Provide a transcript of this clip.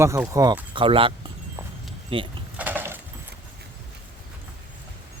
เข้าคอก เข้าหลัก เนี่ย